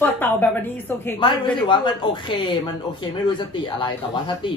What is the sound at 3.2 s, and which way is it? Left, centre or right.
Speech, centre.